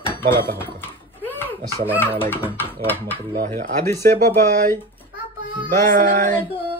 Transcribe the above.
ভালা থাকউক্কা। আসসালামু আলাইকুম ওয়া রাহমাতুল্লাহি। Adi, say bye bye. Bye.